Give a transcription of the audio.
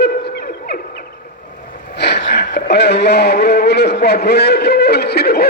আয় আল্লাহ, আমরা বলে মাঠ হয়ে হয়েছি রে।